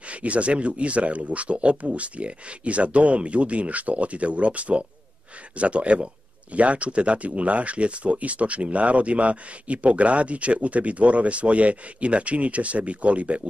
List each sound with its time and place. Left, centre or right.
0.1 s speech: right